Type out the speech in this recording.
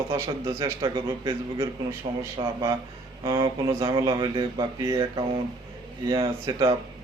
যথাসাধ্য চেষ্টা করব ফেসবুকের কোনো সমস্যা বা কোনো ঝামেলা হইলে বা PA account set up.